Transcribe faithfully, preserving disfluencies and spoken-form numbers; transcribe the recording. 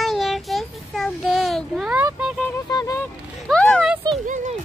Your face is so big. What? My face is so big. Oh, I see.